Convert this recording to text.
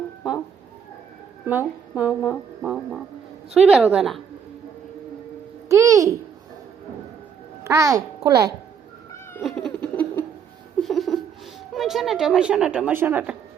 মাউ মাউ মাউ মাউ মাউ মাউ শুই বেরো দেয় না কি? আয় কোলায়। আমার সোনাটা, আমার সোনাটা, আমার সোনাটা।